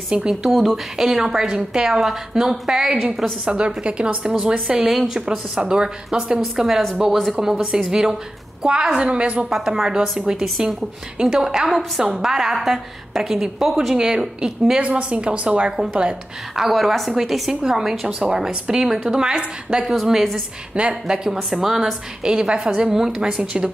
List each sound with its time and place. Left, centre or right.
0.3 s a woman's voice: centre
3.4 s a woman's voice: right
4.3 s a woman's voice: centre
6.4 s a woman's voice: centre
7.3 s a woman's voice: centre
9.5 s a woman's voice: centre
14.8 s a woman's voice: right
16.5 s a woman's voice: centre
22.2 s a woman's voice: centre